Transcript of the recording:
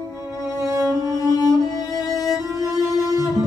(no speech)